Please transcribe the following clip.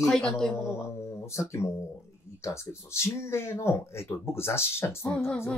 怪談というものは。さっきも言ったんですけど、その心霊の、僕雑誌社に勤めたんですよ。